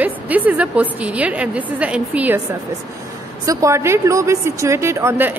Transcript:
This is the posterior and this is the inferior surface. So quadrate lobe is situated on the